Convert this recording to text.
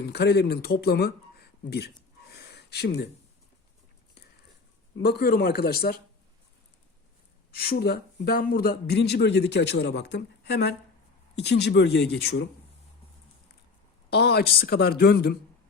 Karelerinin toplamı 1. Şimdi bakıyorum arkadaşlar. Şurada ben burada birinci bölgedeki açılara baktım. Hemen ikinci bölgeye geçiyorum. A açısı kadar döndüm.